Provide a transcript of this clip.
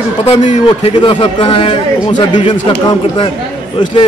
पता नहीं वो ठेकेदार साहब कहाँ है, कौन सा डिवीजन इसका काम करता है, तो इसलिए।